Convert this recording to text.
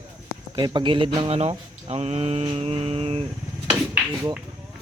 Kay pagilid ng ano, ang igo.